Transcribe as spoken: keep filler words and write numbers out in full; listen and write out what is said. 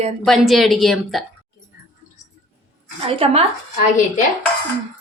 ಬಂಜೆ ಅಡಿಗೆ ಅಂತ. ಆಯ್ತಮ್ಮ? ಆಗೈತೆ.